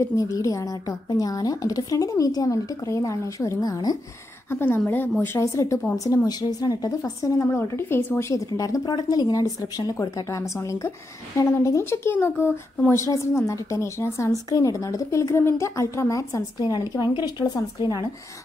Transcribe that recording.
With me video ആണ് കേട്ടോ. അപ്പോൾ ഞാൻ എന്റെ ഒരു ഫ്രണ്ടിനെ മീറ്റ് ചെയ്യാൻ വേണ്ടിയിട്ട് കുറേ നാളിന് ശേഷം ഒരുങ്ങുകയാണ്. അപ്പോൾ നമ്മൾ മോയ്സ്ചറൈസർ ഇട്ട്, പോൺസിൻ്റെ മോയ്സ്ചറൈസറാണ് ഇട്ടത്. ഫസ്റ്റ് തന്നെ നമ്മൾ already face wash ചെയ്തിട്ടുണ്ടായിരുന്നു. പ്രോഡക്റ്റിന്റെ ലിങ്ക് ഞാൻ ഡിസ്ക്രിപ്ഷനിൽ കൊടുക്കാം കേട്ടോ. ആമസോൺ ലിങ്ക് വേണമെന്നുണ്ടെങ്കിൽ ചെക്ക് ചെയ്ത് നോക്കൂ. അപ്പോൾ മോയ്സ്ചറൈസർ നന്നായിട്ട് ഇട്ടതിന് ശേഷം ഞാൻ സൺസ്ക്രീൻ ഇടുന്നുണ്ട്. ഇത് പിൽഗ്രിമിന്റെ അൾട്രാ മാറ്റ് സൺസ്ക്രീനാണ്. എനിക്ക് ഭയങ്കര ഇഷ്ടമുള്ള സൺസ്ക്രീനാണ്.